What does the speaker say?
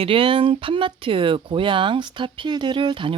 오늘은 팝마트 고양 스타필드를